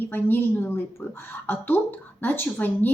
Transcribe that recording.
ванільною липою. А тут, наче ваніль.